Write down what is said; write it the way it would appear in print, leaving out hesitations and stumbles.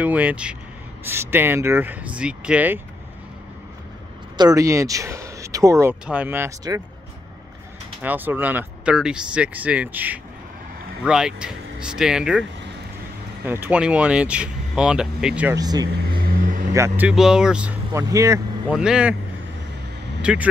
2-inch Stander ZK, 30-inch Toro Timemaster. I also run a 36-inch Wright Stander and a 21-inch Honda HRC. I got two blowers, one here, one there, two